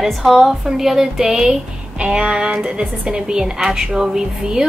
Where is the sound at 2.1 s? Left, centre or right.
Right.